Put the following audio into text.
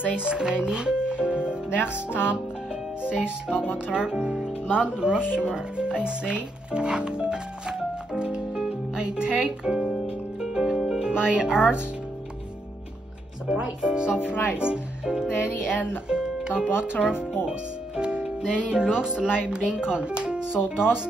Says Nanny. Next stop, says the butler. Mount Rushmore, I say. I take my art Surprise. Surprise. Nanny and the butler pose. Nanny looks like Lincoln, so does